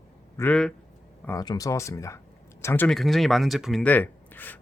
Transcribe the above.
좀 써왔습니다. 장점이 굉장히 많은 제품인데.